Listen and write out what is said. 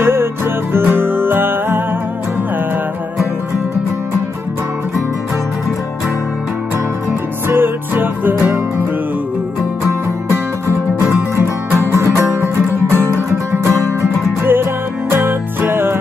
Search of the light, in search of the proof that I'm not just.